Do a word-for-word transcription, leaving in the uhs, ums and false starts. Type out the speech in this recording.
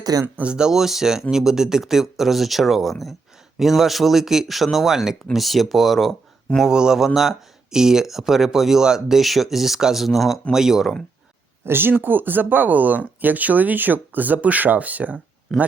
Кетрін здалося, ніби детектив розочарований. "Він ваш великий шанувальник, месьє Пуаро", мовила вона і переповіла дещо зі сказаного майором. Жінку забавило, як чоловічок запишався.